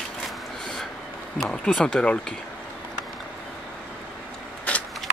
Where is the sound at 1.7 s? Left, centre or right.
Centre.